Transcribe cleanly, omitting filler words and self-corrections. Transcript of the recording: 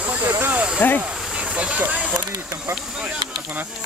Hein? Pode tampar. Tamponar.